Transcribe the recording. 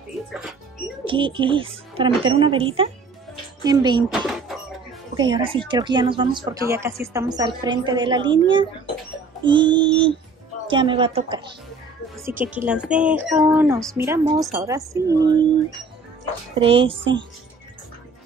¿Qué es? Para meter una velita en 20. Ok, ahora sí, creo que ya nos vamos porque ya casi estamos al frente de la línea y ya me va a tocar. Así que aquí las dejo, nos miramos, ahora sí. 13.